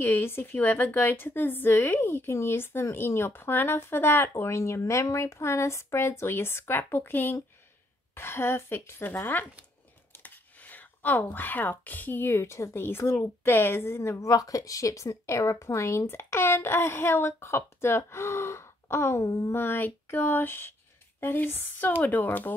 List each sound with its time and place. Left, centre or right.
0.0 s a woman's voice: left
4.3 s a woman's voice: left
9.1 s speech: left
12.8 s speech: left
14.8 s speech: left
16.1 s speech: left
19.5 s a woman's voice: left